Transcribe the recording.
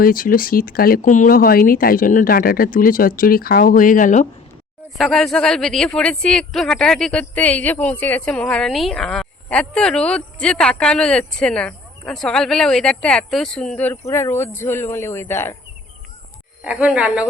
হয়েছিল শীতকালে, কুমড়ো হয়নি, তাই জন্য ডাঁটাটা তুলে চচ্চড়ি খাওয়া হয়ে গেল। সকাল সকাল বেরিয়ে পড়েছি একটু হাঁটাহাঁটি করতে। এই যে পৌঁছে গেছে মহারানী। এত রোদ যে তাকানো যাচ্ছে না। আর সকালবেলা ওয়েদারটা এত সুন্দর, পুরো রোদ ঝলমলে ওয়েদার। এখন রান্না।